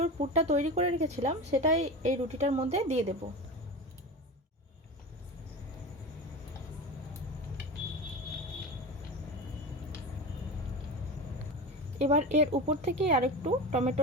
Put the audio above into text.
পুরটা তৈরি করে রেখেছিলাম সেটাই এই রুটিটার মধ্যে দিয়ে দেব। এবার এর উপর থেকে আরেকটু টমেটো।